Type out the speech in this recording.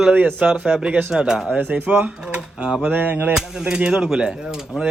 ഉള്ളത് SR fabrication ആട്ടാ. അതായത് സൈഫോ. അപ്പോൾ നിങ്ങൾ എല്ലാ സ്ഥലത്തൊക്കെ ചെയ്ത് കൊടുക്കൂലേ? നമ്മൾ.